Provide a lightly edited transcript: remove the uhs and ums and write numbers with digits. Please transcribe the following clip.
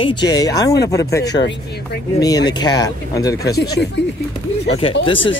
AJ, I want to put a picture of me and the cat under the Christmas tree. Okay, this is.